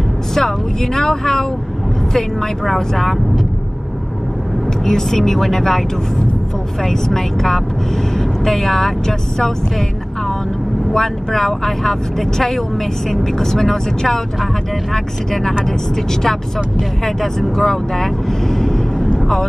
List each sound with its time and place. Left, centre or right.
0.3 s speech: centre
2.9 s speech: centre
4.8 s speech: centre
7.1 s speech: centre
15.6 s speech: centre
19.1 s vehicle: centre